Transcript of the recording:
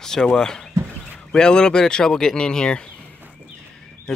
So we had a little bit of trouble getting in here. It